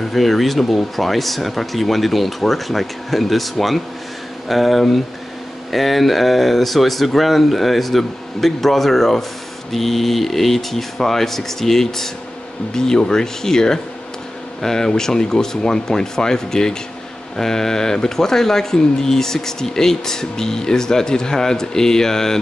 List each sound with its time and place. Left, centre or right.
0.0 s speech: centre